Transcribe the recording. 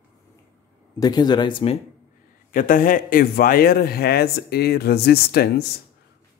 देखें ज़रा, इसमें कहता है a wire has a resistance।